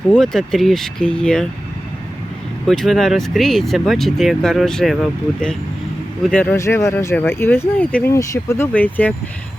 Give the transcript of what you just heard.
Кота трішки є. Хоч вона розкриється, бачите, яка рожева буде. Буде рожева-рожева. І ви знаєте, мені ще подобається, як